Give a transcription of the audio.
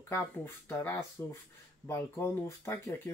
Kapów, tarasów, balkonów, tak jak